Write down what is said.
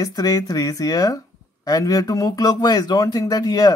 Is 3, 3 is here, and we have to move clockwise. Don't think that here.